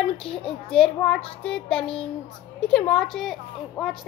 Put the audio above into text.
Did watch it, that means you can watch it. Watch.